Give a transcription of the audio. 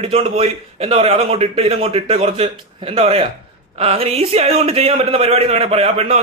പിടിച്ചോണ്ട് പോയി എന്താ പറയാ, അതങ്ങോട്ട് ഇട്ട് ഇതങ്ങോട്ട് ഇട്ട് കുറച്ച് എന്താ പറയാ, അങ്ങനെ ഈസി ആയതുകൊണ്ട് ചെയ്യാൻ പറ്റുന്ന പരിപാടി എന്ന് വേണേൽ പറയാം. ആ പെണ്ണ്.